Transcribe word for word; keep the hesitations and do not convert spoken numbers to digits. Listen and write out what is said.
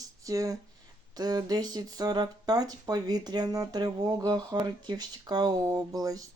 десять сорок п'ять повітряна тривога, Харківська область.